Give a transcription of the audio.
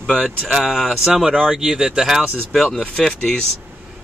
But some would argue that the house is built in the 50s.